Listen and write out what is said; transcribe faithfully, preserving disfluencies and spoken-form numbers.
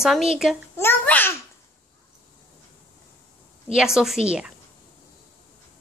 Sua amiga. Não é. E a Sofia?